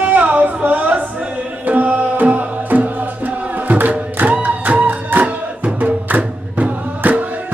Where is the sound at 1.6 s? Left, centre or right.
Right.